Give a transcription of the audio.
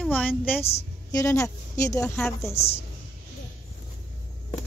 One, this. You don't have this.